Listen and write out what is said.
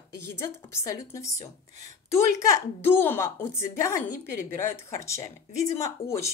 Едят абсолютно все. Только дома у тебя они перебирают харчами. Видимо, очень.